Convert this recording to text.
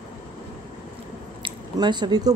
मैं सभी को।